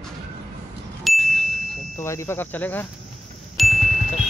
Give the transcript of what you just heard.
तो भाई दीपक अब चले घर।